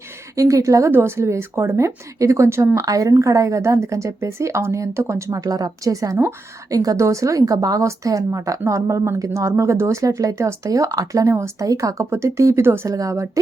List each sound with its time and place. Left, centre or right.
0.3 s a woman's voice: right
0.9 s a woman's voice: right
12.9 s a woman's voice: right